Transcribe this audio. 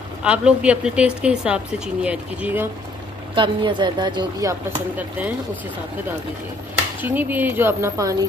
आप लोग भी अपने टेस्ट के हिसाब से चीनी ऐड कीजिएगा, कम या ज़्यादा जो भी आप पसंद करते हैं उस हिसाब से डाल दीजिए। चीनी भी जो अपना पानी।